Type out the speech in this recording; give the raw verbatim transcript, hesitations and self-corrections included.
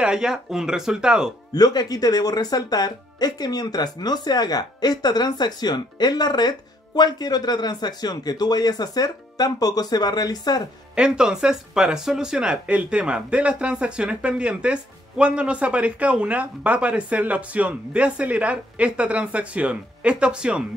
Haya un resultado. Lo que aquí te debo resaltar es que mientras no se haga esta transacción en la red, cualquier otra transacción que tú vayas a hacer tampoco se va a realizar. Entonces, para solucionar el tema de las transacciones pendientes, cuando nos aparezca una, va a aparecer la opción de acelerar esta transacción. Esta opción.